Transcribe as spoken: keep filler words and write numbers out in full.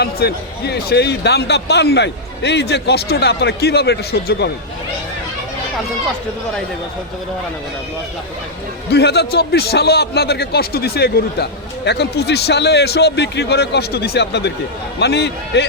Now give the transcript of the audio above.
আনছেন, কি সেই দামটা পান নাই, এই যে কষ্টটা আপনারা কিভাবে এটা সহ্য করেন? পাঁচজন কষ্ট তো করাই দেবে, সহ্য করে হরানো কথা, লস লাভ তো থাকবে। দুই হাজার চব্বিশ সালও আপনাদেরকে কষ্ট দিছে এই গরুটা, এখন পঁচিশ সালে এসেও বিক্রি করে কষ্ট দিছে আপনাদেরকে। মানে এই।